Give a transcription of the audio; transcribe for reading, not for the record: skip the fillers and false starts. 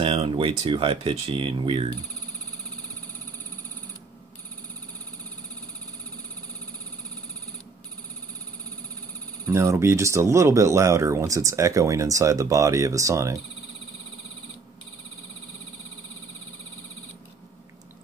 Sound way too high-pitchy and weird. Now it'll be just a little bit louder once it's echoing inside the body of a Sonic.